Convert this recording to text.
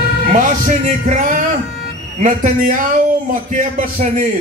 מה שנקרא, נתניהו מכה בשנית.